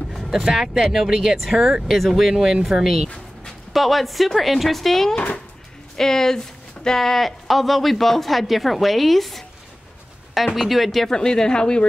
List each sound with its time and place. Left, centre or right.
0.1 s speech: centre
10.4 s speech: centre
11.1 s speech: centre